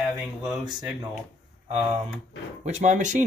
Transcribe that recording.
Having low signal, which my machine